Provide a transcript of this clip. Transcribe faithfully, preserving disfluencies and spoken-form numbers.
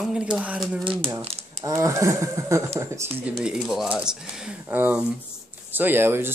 I'm gonna go hide in the room now. Uh, she's giving me evil eyes. Um, so yeah, we just.